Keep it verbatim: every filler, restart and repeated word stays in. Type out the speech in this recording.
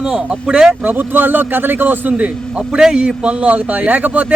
అప్పుడే ప్రభుత్వాల్లో కదలిక వస్తుంది, అప్పుడే ఈ పనులు ఆగుతాయి. లేకపోతే.